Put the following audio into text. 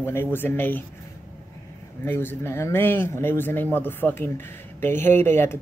When they was in they, I mean, when they was in they motherfucking they heyday at the